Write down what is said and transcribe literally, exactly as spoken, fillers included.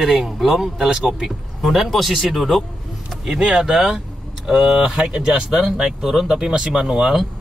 Steering, belum teleskopik. Kemudian posisi duduk ini ada uh, height adjuster, naik turun tapi masih manual.